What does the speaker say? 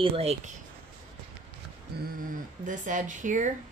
Like this edge here.